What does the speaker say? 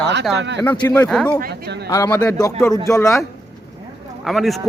এর নাম চিন্ময় কুণ্ডু। আর আমাদের ডক্টর উজ্জ্বল রায়, আমার স্কুল।